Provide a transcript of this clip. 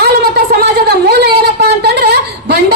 ಹಾಲುಮತ ಸಮಾಜದ ಮೂಲ ಏನಪ್ಪಾ ಅಂತಂದ್ರೆ.